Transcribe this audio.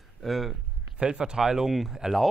Feldverteilung erlaubt.